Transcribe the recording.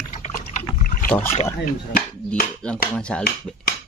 Tos, Pak. Di langkungan saalit be.